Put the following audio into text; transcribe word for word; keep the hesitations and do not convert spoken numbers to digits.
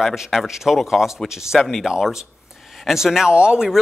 Average, average total cost, which is seventy dollars. And so now all we really